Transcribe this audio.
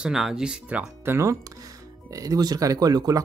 Personaggi si trattano. Devo cercare quello con la